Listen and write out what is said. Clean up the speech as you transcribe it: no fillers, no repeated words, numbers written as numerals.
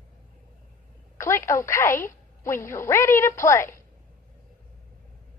Click OK when you're ready to play.